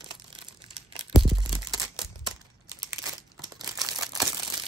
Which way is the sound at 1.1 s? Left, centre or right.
Centre.